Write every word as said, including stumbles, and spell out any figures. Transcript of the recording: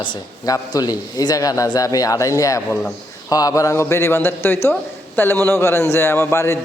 আছে গাবতলি, এই জায়গা না যে আমি আড়াই নিয়ে আয়া পড়লাম। হ, আবার আঙ্গ বেড়ি বান্ধার তো হইতো, তাহলে মনে করেন যে আমার বাড়ির।